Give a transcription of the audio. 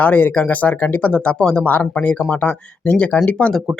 யாரும் இருக்காங்க சார். கண்டிப்பாக அந்த தப்பை வந்து மாறன் பண்ணியிருக்க மாட்டான். நீங்கள் கண்டிப்பாக அந்த குற்ற.